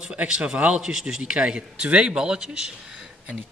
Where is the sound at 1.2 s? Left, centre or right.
Right.